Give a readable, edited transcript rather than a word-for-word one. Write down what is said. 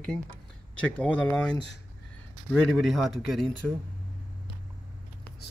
Checked all the lines. Really, really hard to get into.